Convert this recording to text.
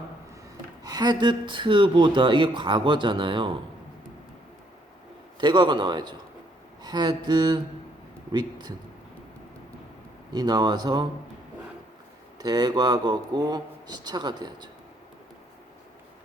Hadn't보다 이게 과거잖아요. 대과거 나와야죠. Had written 이 나와서 대과거고 시차가 돼야죠.